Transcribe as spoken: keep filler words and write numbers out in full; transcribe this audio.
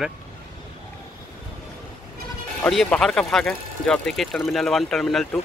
और ये बाहर का भाग है जो आप देखिए terminal one, terminal to.